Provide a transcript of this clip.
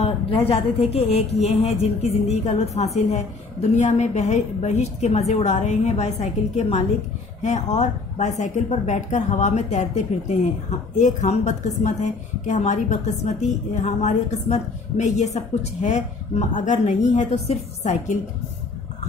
रह जाते थे कि एक ये हैं जिनकी ज़िंदगी का लुत्फ़ हासिल है, दुनिया में बहिश्त के मज़े उड़ा रहे हैं, बाईसाइकिल के मालिक हैं और बाईसाइकिल पर बैठकर हवा में तैरते फिरते हैं। एक हम बदकिस्मत हैं कि हमारी किस्मत में ये सब कुछ है, अगर नहीं है तो सिर्फ साइकिल।